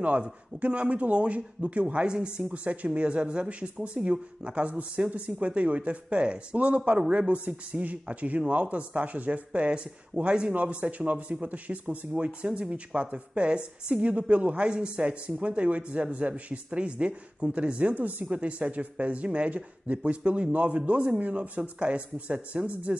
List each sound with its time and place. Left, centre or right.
0.0 s a woman's voice: right